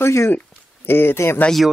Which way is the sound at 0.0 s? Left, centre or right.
Left.